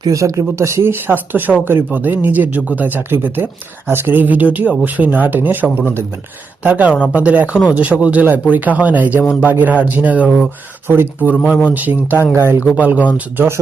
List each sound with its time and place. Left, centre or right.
0.0 s speech: right
0.8 s speech: right
10.8 s speech: right
12.3 s speech: right
12.6 s speech: right